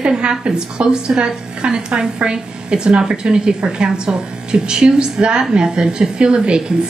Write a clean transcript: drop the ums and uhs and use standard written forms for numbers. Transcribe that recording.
It happens close to that kind of time frame, it's an opportunity for council to choose that method to fill a vacancy.